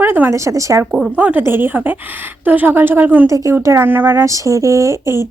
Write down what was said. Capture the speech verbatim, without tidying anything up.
তোমাদের সাথে শেয়ার করবো, ওটা দেরি হবে। তো সকাল সকাল ঘুম থেকে উঠে রান্নাবাড়া সেরে এই।